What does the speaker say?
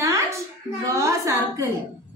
Draw a circle.